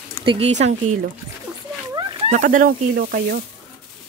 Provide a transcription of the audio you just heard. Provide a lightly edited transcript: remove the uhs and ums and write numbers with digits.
Tigi 1 kilo. Naka 2 kilo kayo.